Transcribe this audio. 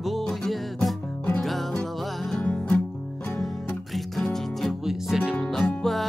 Будет голова. Прекратите вы соревноваться.